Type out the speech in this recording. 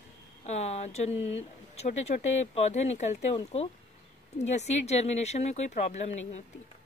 जो छोटे छोटे पौधे निकलते हैं उनको या सीड जर्मिनेशन में कोई प्रॉब्लम नहीं होती।